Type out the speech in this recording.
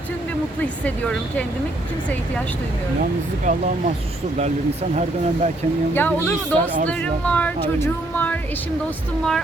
Bütün ve mutlu hissediyorum kendimi. Kimseye ihtiyaç duymuyorum. Yalnızlık Allah'a mahsustur derler. İnsan her dönem belki kendi yanında birini Ya olur mu? ister, arzular. Dostlarım var, Ha, öyle. çocuğum var, eşim dostum var.